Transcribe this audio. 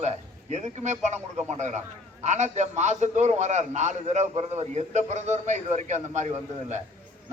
எதுக்குமே பணம் கொடுக்க மாட்டேங்கிறாங்க. ஆனா மாசந்தோறும் வரார். 4 தடவை பிரதமர். எந்த பிரதமருமே இது வரைக்கும் அந்த மாதிரி வந்ததில்லை.